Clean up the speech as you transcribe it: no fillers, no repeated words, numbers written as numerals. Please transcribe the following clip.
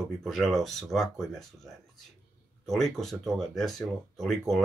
Bi poželeo svakoj mesnoj zajednici. Toliko se toga desilo, toliko.